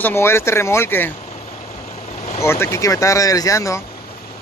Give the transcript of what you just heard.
Vamos a mover este remolque. Ahorita aquí que me está reverseando.